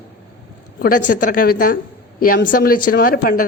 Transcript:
కూడా చిత్రకవిత. ఈ అంశములు ఇచ్చిన వారు పండ.